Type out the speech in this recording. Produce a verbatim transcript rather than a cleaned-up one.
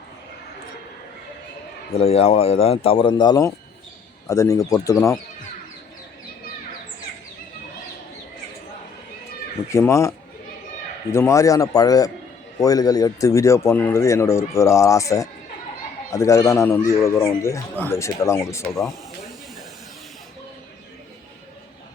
இதில் ஏதாவது தவறு இருந்தாலும் அதை நீங்கள் பொறுத்துக்கணும். முக்கியமாக இது மாதிரியான பழைய கோயில்கள் எடுத்து வீடியோ போடணுன்றது என்னோடய ஒரு ஒரு ஆசை. அதுக்காக தான் நான் வந்து இவ்வளோ தூரம் வந்து அந்த விஷயத்தெல்லாம் உங்களுக்கு சொல்கிறோம்.